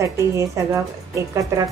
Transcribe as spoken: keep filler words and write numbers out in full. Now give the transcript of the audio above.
साठी हे सगळं एकत्र.